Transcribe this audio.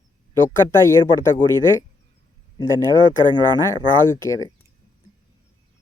துக்கத்தை ஏற்படுத்தக்கூடியது இந்த நிழல் கிரகங்களான ராகு கேது.